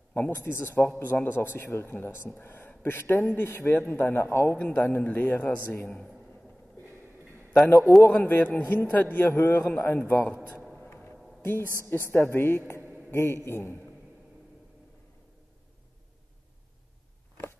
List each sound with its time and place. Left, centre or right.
0.1 s a man's voice: left
8.0 s a man's voice: left
10.8 s music: left
11.6 s a woman's voice: right
11.9 s a man's voice: left